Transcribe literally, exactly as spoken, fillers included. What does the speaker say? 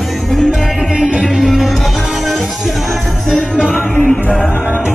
ไม่ได้ยินว่ารักฉันจะบอกให้เรา